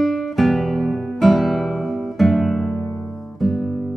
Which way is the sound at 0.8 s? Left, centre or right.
Centre.